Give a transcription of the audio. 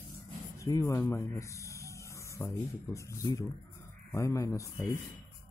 3y minus 5 equals to 0, y minus 5.